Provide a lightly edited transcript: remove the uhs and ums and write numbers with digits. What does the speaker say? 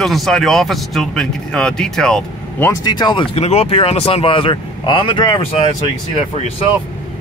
Inside the office, it's still been detailed. Once detailed, it's going to go up here on the sun visor on the driver's side, so you can see that for yourself.